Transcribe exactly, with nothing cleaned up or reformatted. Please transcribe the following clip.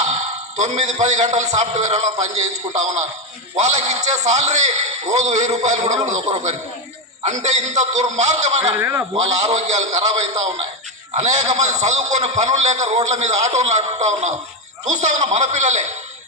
తొమ్మిది పది గంటలు సాఫ్ట్వేర్లో పని చేయించుకుంటా ఉన్నారు. వాళ్ళకి ఇచ్చే సాలరీ రోజు వెయ్యి రూపాయలు కూడా పడదు ఒకరొకరికి. అంటే ఇంత దుర్మార్గమైన వాళ్ళ ఆరోగ్యాలు ఖరాబ్ అవుతా ఉన్నాయి. అనేక మంది చదువుకొని పనులు లేక రోడ్ల మీద ఆటోలు నడుపుతా ఉన్నారు. చూస్తా ఉన్నా మన పిల్లలే.